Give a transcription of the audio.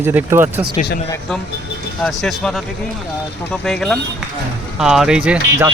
এই যে দেখতে পাচ্ছ স্টেশনের একদম শেষ মাথা থেকেই টোটো পেয়ে গেলাম। আর এই যে।